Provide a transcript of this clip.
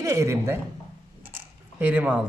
Yine elimde. Erim aldım.